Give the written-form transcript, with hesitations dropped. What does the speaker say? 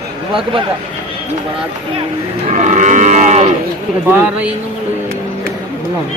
വാക്ക് പറ.